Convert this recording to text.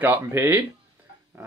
Gotten paid.